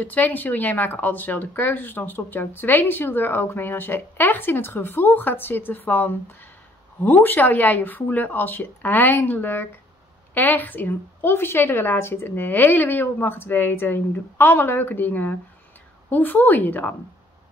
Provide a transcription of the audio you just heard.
Je tweelingziel en jij maken altijd dezelfde keuzes, dan stopt jouw tweelingziel er ook mee. En als jij echt in het gevoel gaat zitten van: hoe zou jij je voelen als je eindelijk echt in een officiële relatie zit en de hele wereld mag het weten en je doet allemaal leuke dingen. Hoe voel je je dan?